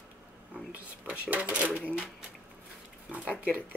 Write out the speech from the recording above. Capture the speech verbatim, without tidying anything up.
Um, just brush it over everything. Not that good at